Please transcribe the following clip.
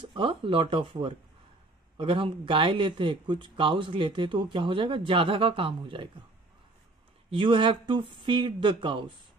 A lot of work. अगर हम गाय लेते हैं, कुछ काउस लेते हैं, तो वो क्या हो जाएगा? ज़्यादा का काम हो जाएगा। You have to feed the cows.